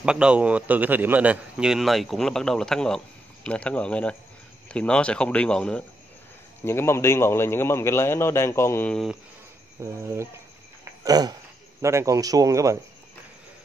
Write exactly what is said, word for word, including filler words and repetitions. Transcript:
Bắt đầu từ cái thời điểm này nè, như này cũng là bắt đầu là thắt ngọn này, thắt ngọn ngay đây thì nó sẽ không đi ngọn nữa. Những cái mầm đi ngọn là những cái mầm cái lá nó đang còn uh, nó đang còn suông các bạn.